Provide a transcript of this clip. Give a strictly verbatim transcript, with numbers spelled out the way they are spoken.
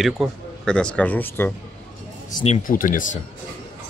Америку, когда скажу, что с ним путаница.